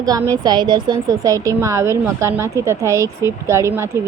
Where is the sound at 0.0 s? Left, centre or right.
Centre.